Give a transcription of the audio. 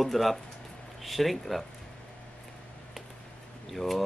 Wrap, shrink wrap. Yun.